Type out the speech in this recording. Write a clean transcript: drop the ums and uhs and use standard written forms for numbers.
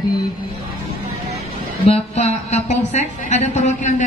Bapak Kapolsek, ada perwakilan.